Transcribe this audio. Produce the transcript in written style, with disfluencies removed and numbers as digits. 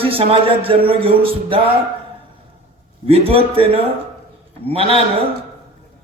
समाजात जन्म घेऊन सुद्धा विद्वत्तेनं, मनानं.